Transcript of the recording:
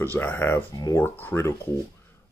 Because I have more critical